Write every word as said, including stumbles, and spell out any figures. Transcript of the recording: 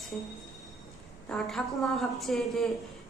তা ঠাকুমা ভাবছে যে।